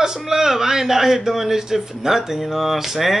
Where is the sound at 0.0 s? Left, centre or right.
Centre.